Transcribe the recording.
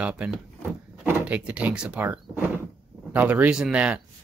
Up and take the tanks apart. Now the reason that